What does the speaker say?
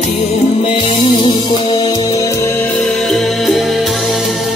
Yêu mến quê.